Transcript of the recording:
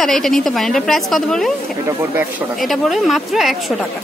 তারা এটা নিতে পারেন। এটা প্রাইস কত পড়বে? এটা পড়বে 100 টাকা। এটা পড়বে মাত্র 100 টাকা।